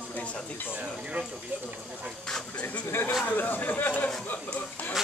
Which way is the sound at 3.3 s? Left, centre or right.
Left.